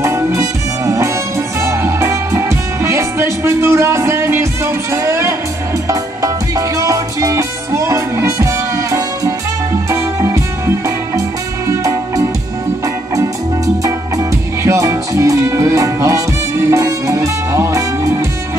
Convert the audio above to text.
Słońce. Jesteśmy tu razem, jest dobrze. Wychodzi słońce. Wychodzi, wychodzi, wychodzi.